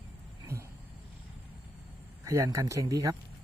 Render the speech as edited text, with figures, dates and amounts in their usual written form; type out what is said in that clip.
นี่ ขยันขันแข็งดีครับ